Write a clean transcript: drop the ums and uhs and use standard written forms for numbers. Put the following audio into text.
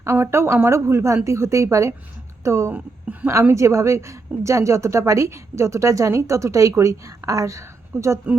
আমারও ভুলভ্রান্তি হতেই পারে। তো আমি যেভাবে যতটা পারি, যতটা জানি ততটাই করি। আর।